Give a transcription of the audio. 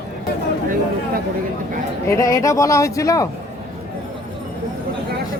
এটা বলা হয়েছিল।